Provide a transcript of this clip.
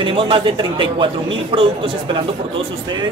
Tenemos más de 34.000 productos esperando por todos ustedes.